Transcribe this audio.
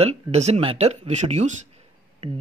Doesn't matter, we should use.